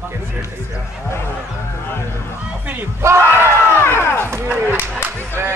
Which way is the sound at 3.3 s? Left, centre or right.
Right.